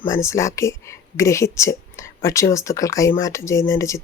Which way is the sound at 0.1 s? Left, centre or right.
Centre.